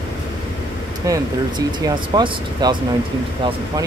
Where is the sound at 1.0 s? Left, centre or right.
Centre.